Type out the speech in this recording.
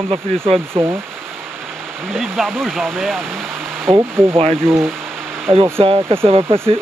D'enfiler sur l'hameçon. Hein. Brigitte Bardot, j'emmerde. Oh, pauvre idiot. Alors ça, quand ça va passer.